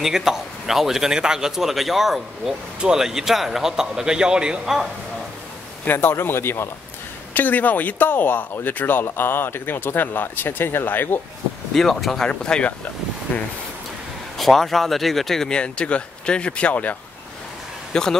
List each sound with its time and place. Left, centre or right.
0.0 s a man's voice: centre
5.9 s speech: left
7.3 s speech: left
11.7 s speech: centre
12.3 s speech: centre
13.3 s speech: left
14.4 s speech: centre; by 16.9 s left
17.9 s speech: centre